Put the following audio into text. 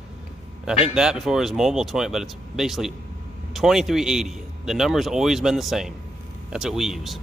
And I think that before was Mobile 20, but it's basically 2380. The number's always been the same. That's what we use.